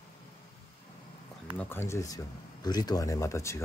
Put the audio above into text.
こんな感じですよ。ブリとはねまた違